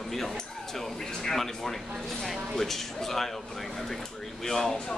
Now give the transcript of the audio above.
A meal until Monday morning, which was eye-opening. I think we all